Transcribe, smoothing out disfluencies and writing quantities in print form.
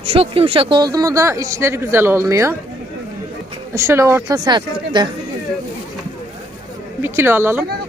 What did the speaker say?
Çok yumuşak oldu mu da içleri güzel olmuyor. Şöyle orta sertlikte. 1 kilo alalım.